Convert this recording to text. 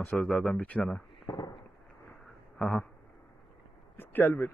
Sözlərdən bir iki dənə. Aha. Gəlmir.